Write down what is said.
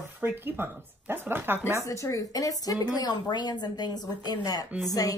Free coupons. That's what I'm talking about. That's the truth. And it's typically on brands and things within that same